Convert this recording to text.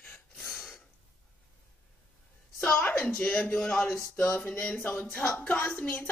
So I'm in gym doing all this stuff, and then someone comes to me and